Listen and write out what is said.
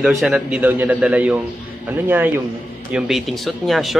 Di daw niya nadala yung ano niya, yung bathing suit niya, short.